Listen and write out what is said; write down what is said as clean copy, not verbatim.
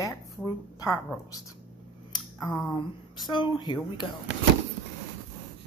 Jackfruit pot roast. So here we go.